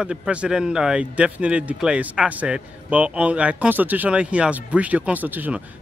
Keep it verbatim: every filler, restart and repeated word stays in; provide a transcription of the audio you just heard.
The president I definitely declare his asset, but on uh, constitutionally he has breached the constitution.